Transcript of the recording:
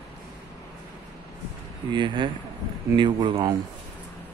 ये है न्यू गुड़गांव।